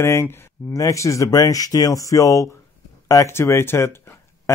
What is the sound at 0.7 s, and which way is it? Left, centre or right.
Speech, left.